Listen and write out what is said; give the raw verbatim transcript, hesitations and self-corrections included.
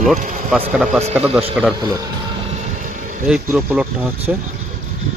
Plot, পাঁচ কাটা পাঁচ কাটা দশ কাটার প্লট। এই পুরো প্লটটা হচ্ছে।